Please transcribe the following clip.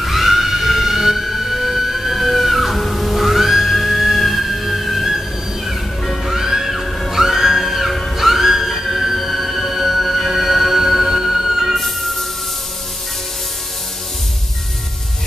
(no speech)